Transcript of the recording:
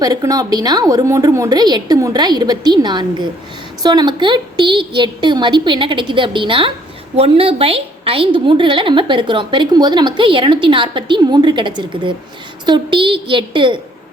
பெருக்கணும் அப்படின்னா 1 3 3 8 3 24. ஸோ நமக்கு T8 மதிப்பு என்ன கிடைக்குது அப்படின்னா 1/5 மூன்றுகளை நம்ம பெருக்கிறோம். பெருக்கும்போது நமக்கு 243 கிடச்சிருக்குது. So T8.